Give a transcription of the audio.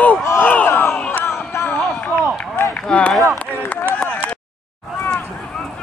All right.